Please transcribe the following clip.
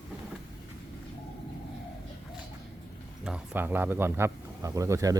เอาฝากลาไปก่อนครับ ฝากกดไลค์กดแชร์ด้วย